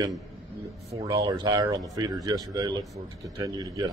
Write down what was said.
$4 higher on the feeders yesterday. Look for it to continue to get